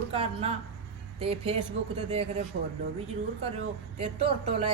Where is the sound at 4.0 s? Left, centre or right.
Centre.